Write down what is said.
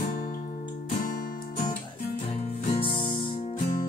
Like this.